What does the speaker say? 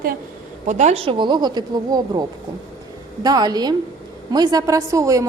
Подальшу вологотеплову обробку. Далі ми запрасовуємо.